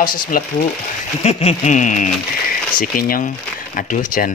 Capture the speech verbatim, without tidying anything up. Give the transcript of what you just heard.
Wis mlebu. Siki nyong, aduh jan.